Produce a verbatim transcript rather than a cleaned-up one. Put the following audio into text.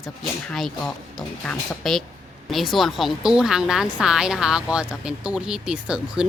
จะเปลี่ยนให้ก็ตรงตามสเปค ในส่วนของตู้ทางด้านซ้ายนะคะ ก็จะเป็นตู้ที่ติดเสริมขึ้น